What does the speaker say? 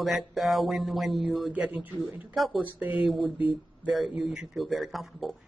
that when you get into calculus, they would be you should feel very comfortable.